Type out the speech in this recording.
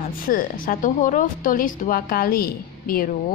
次， satu huruf tulis dua kali. 比如。